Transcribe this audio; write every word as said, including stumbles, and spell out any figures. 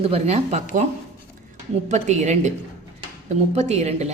வந்து பாருங்கள், பக்கம் முப்பத்தி இரண்டு. இந்த முப்பத்தி இரண்டில்.